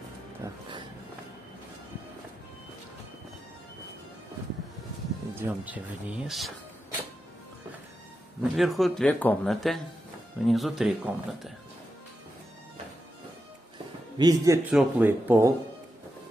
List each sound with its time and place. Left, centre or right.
0.4 s a sound: centre
5.3 s speech: centre
8.4 s speech: centre
14.1 s speech: centre